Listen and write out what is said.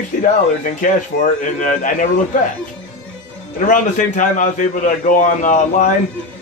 $60 in cash for it, and I never looked back. And around the same time, I was able to go online.